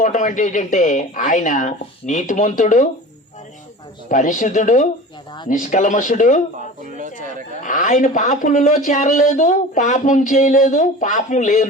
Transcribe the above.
అంటే ఏంటంటే ఆయన నీతిమంతుడు, పరిశుద్ధుడు, నిష్కల్మషుడు. ఆయన పాపులలో చేరలేదు, పాపం చేయలేదు, పాపం లేని.